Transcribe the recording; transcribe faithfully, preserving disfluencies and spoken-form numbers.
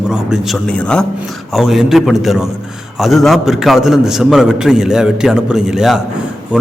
அப்படின்னு சொன்னீங்கன்னா அவங்க என்ட்ரி பண்ணி தருவாங்க. அதுதான் பிற்காலத்தில் இந்த செம்மரம் வெட்டுறீங்க இல்லையா, வெட்டி அனுப்புகிறீங்க இல்லையா.